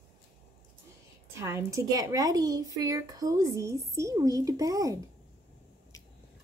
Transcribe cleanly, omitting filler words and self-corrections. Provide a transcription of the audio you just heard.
Time to get ready for your cozy seaweed bed.